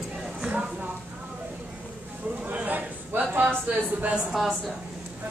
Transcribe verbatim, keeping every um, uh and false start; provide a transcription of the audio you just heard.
What pasta is the best pasta?